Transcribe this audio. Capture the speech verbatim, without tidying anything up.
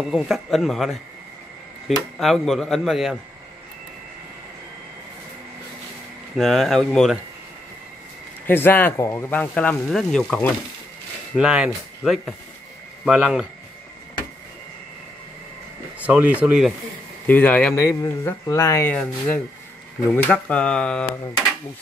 Công tắc ấn mở này thì a ích một ấn vào cho em. Đấy, a ích một này. Cái da của cái vang K năm rất nhiều cổng này, line này, rách này, ba lăng này, sáu ly, sáu ly này. Thì bây giờ em lấy rắc line, dùng cái rắc uh,